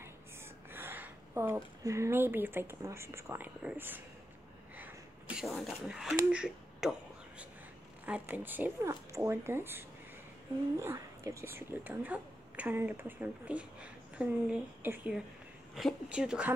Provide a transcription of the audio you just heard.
Well, maybe if I get more subscribers. So I got $100. I've been saving up for this. And yeah, give this video a thumbs up. Turn on the post notifications. Put in if you're do the comment.